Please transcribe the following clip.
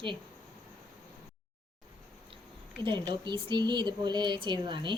ഇതുണ്ടോ, peace lily ഇതുപോലെ ചെയ്തതാണ്.